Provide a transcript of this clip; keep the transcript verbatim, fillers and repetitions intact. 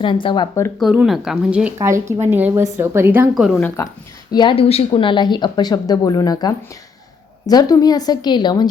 वस्त्रांचा वापर करू नका, म्हणजे काळे किंवा निळे वस्त्र परिधान करू नका. या दिवशी कुणालाही अपशब्द बोलू नका. जर तुम्ही असं केलं म्हणजे.